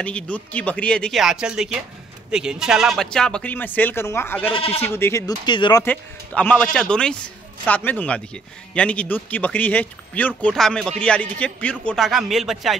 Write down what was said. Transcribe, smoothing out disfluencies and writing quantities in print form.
यानी कि दूध की बकरी है। देखिए आंचल देखिए, देखिए इंशाल्लाह बच्चा बकरी मैं सेल करूंगा, अगर किसी को देखिए दूध की ज़रूरत है तो अम्मा बच्चा दोनों ही साथ में दूंगा। देखिए यानी कि दूध की बकरी है, प्योर कोटा में बकरी आ रही। देखिए प्योर कोटा का मेल बच्चा है।